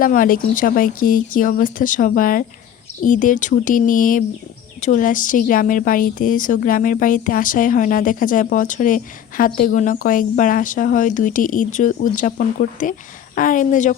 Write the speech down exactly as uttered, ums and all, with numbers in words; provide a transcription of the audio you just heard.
আসসালামু আলাইকুম সবাইকে, কী অবস্থা সবার? ঈদের ছুটি নিয়ে চলে আসছি গ্রামের বাড়িতে। সো গ্রামের বাড়িতে আসাই হয় না, দেখা যায় বছরে হাতে গোনা কয়েকবার আসা হয় দুইটি ঈদ উদযাপন করতে। আর এমনি যখন।